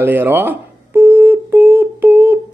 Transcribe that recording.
Galera, ó.